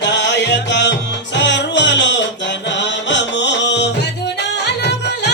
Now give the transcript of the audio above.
దాయకం సర్వలోకనామము. 14.